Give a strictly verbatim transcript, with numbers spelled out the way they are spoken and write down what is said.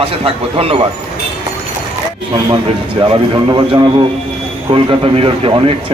পাশে থাকবো। ধন্যবাদ। সম্মান রেখেছে। আর আমি ধন্যবাদ জানাবো কলকাতা মিররকে অনেক।